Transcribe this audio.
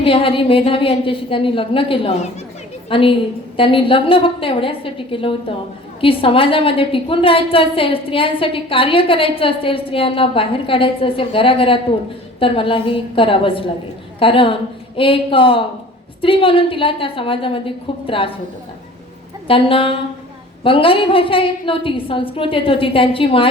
बिहारी मेधावी यांच्याशी त्यांनी लग्न केलं आणि त्यांनी लग्न फक्त एवढ्याचसाठी केलं होतं की समाजामध्ये टिकून राहायचं असेल, स्त्रियांसाठी कार्य करायचं असेल, स्त्रियांना बाहेर काढायचं असेल घराघरातून, तर मला हे करावंच लागेल. कारण एक स्त्री म्हणून तिला त्या समाजामध्ये खूप त्रास होत होता. त्यांना बंगाली भाषा येत नव्हती, संस्कृत येत होती. त्यांची माय.